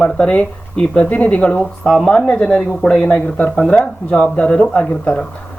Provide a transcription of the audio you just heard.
ಮಾಡ್ತಾರೆ? ಈ ಪ್ರತಿನಿಧಿಗಳು ಸಾಮಾನ್ಯ ಜನರಿಗೂ ಕೂಡ ಏನಾಗಿರ್ತಾರಪ್ಪ ಅಂದ್ರೆ ಜವಾಬ್ದಾರರು ಆಗಿರ್ತಾರೆ.